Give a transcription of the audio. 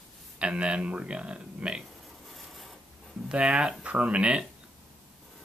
And then we're going to make that permanent.